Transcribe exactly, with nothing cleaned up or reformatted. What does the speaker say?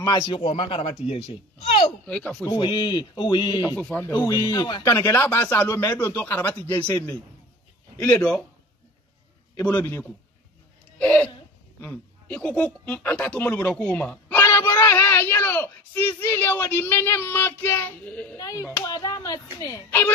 Ma si ko man karabati yense. Oh. I ka foyi fɔ. Oui, oui. I ka foyi fɔ an bɛɛ. Oui. Kana kɛla ba salo mais don to karabati jense ne. Ile do. I bolo bile ko. Eh. Mm. I ko ko an t'a to malobɔrɔ ko ma. Malobɔrɔ he yelo sisi le wodi mene make. Na yi ko adama tine.